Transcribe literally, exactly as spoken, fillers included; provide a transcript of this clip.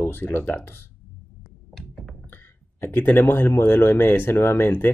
Reproducir los datos. Aquí tenemos el modelo M S nuevamente.